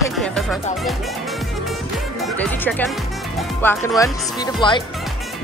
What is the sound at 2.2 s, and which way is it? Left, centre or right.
Speech, centre.